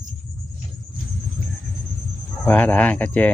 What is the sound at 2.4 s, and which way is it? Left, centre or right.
Speech, centre.